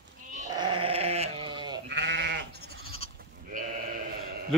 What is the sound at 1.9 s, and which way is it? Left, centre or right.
Sheep, right.